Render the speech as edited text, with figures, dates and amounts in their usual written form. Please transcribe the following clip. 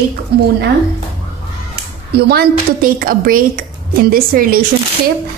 Muna. You want to take a break in this relationship.